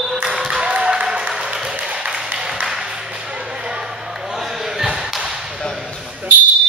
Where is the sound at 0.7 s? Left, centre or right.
Right.